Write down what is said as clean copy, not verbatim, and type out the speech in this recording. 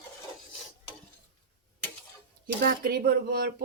ही भाकरी बरोबर.